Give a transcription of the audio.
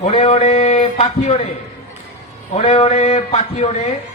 ওড়ে ওড়ে পাখি ওড়ে, ওড়ে ওড়ে পাখি ওড়ে।